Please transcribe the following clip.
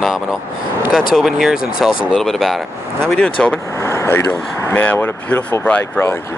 Phenomenal. Got Tobin here, he's going to tell us a little bit about it. How we doing, Tobin? How you doing? Man, what a beautiful bike, bro. Thank you.